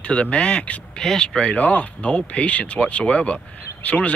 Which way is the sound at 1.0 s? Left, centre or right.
Centre.